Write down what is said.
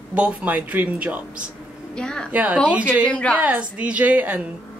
Both my dream jobs. Yeah. Yeah, DJ, both your dream jobs. Yes, DJ and